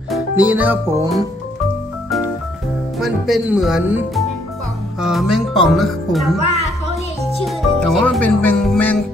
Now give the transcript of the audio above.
นี่นะครับผม มันเป็นเหมือน แมงป่องนะครับผม แต่ว่าเขาเรียกอีกชื่อนึง แต่ว่ามันเป็นแมง